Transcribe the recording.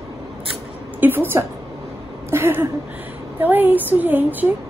E funciona. Então é isso, gente.